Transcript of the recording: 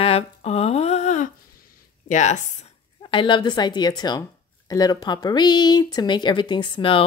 Oh, yes. I love this idea too. A little potpourri to make everything smell.